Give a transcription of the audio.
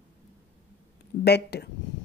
Bed.